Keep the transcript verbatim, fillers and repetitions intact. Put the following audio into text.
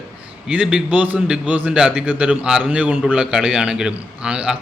ഇത് big ബോസും big ബോസിന്റെ അധികൃതരും അറിഞ്ഞുകൊണ്ടുള്ള കളിയാണെങ്കിലും.